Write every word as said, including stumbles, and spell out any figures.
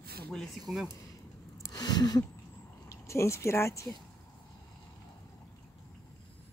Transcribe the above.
Bălesicul meu. Ce inspirație!